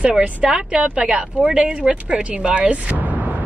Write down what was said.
So we're stocked up. I got 4 days worth of protein bars.